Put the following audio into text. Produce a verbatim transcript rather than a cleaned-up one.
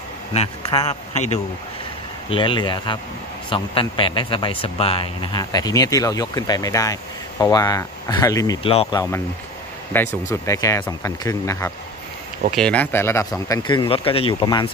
นะครับให้ดู เหลือๆครับสองตันแปดได้สบายๆนะฮะแต่ทีนี้ที่เรายกขึ้นไปไม่ได้ เพราะว่า limit รอกเรามัน ได้สูงสุดได้แค่สองตันครึ่งนะครับ โอเคนะ แต่ระดับ สอง ตันครึ่งรถก็จะอยู่ประมาณ